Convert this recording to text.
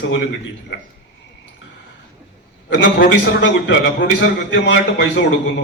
പോലും കിട്ടിയിട്ടില്ല. എന്നാൽ പ്രൊഡ്യൂസറുടെ കുറ്റമല്ല, പ്രൊഡ്യൂസർ കൃത്യമായിട്ട് പൈസ കൊടുക്കുന്നു.